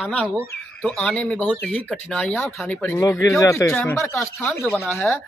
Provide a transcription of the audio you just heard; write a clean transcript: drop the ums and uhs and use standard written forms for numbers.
आना हो तो आने में बहुत ही कठिनाइयां उठानी पड़ेगी, लोग गिर जाते हैं। चैम्बर का स्थान जो बना है।